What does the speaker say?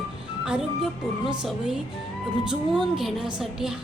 आरोग्यपूर्ण सवयी रुजवून घेण्यासाठी.